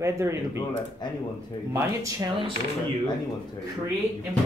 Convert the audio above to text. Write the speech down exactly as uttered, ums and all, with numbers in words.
And Whether it'll be. Don't let anyone tell you. My challenge to Don't let you, anyone tell you create you.